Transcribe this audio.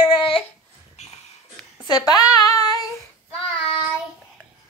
Say bye. Bye.